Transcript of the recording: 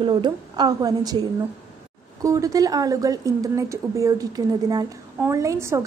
ആഹ്വാനം ചെയ്യുന്നു. കൂടുതൽ ആളുകൾ ഇന്റർനെറ്റ് ഉപയോഗിക്കുന്നതിനാൽ ഓൺലൈൻ.